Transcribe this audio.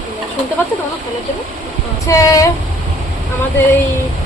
শুনতে পাচ্ছ তোমার ফোনের জন্য? হচ্ছে আমাদের এই।